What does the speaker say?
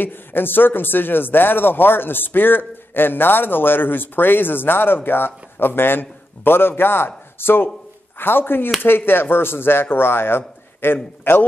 And circumcision is that of the heart and the spirit, and not in the letter, whose praise is not of God, of men, but of God. So how can you take that verse in Zechariah and